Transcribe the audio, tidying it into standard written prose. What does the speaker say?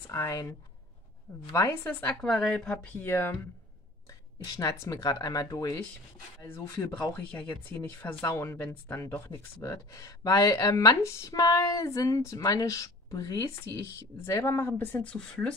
Ein weißes Aquarellpapier. Ich schneide es mir gerade einmal durch. Weil so viel brauche ich ja jetzt hier nicht versauen, wenn es dann doch nichts wird. Weil manchmal sind meine Sprays, die ich selber mache, ein bisschen zu flüssig.